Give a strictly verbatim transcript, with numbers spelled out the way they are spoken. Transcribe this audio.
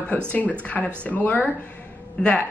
Posting that's kind of similar that